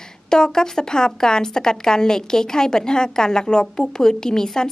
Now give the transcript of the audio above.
ຕໍ່ກັບສະພາບການສະກັດກັ້ນ ແລະ ແກ້ໄຂບັນຫາການລັກລອບປູກພືດທີ່ມີສານ